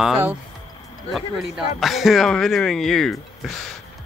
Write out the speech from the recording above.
Self look really dumb. I'm videoing you.